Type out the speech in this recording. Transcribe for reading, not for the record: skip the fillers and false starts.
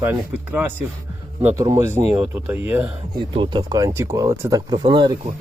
Підкрасів на тормозні отут є і тут в кантику, але це так при фонарику.